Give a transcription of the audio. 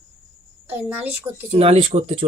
নালিশ করতে চলল। নালিশ করতে।